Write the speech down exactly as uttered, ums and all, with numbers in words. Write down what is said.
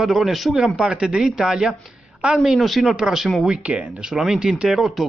Padrone su gran parte dell'Italia, almeno sino al prossimo weekend. Solamente interrotto.